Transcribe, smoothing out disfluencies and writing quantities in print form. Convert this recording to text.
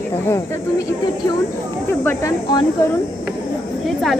तर तुम्ही इथे ठेवून इथे बटन ऑन करून हे चालू.